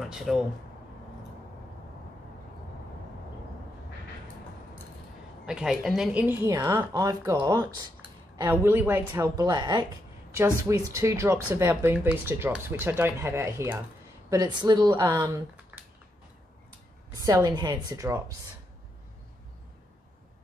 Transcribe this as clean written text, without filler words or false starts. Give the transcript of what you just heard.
Much at all. Okay, and then in here I've got our Willy Wagtail Black, just with 2 drops of our Boom Booster drops, which I don't have out here, but it's little cell enhancer drops.